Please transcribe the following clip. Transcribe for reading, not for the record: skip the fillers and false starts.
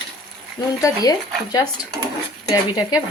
নুনটা দিয়ে জাস্ট গ্রেভিটাকে।